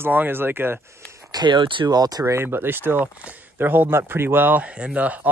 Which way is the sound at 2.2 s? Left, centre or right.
Right.